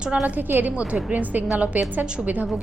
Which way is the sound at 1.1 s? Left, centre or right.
Right.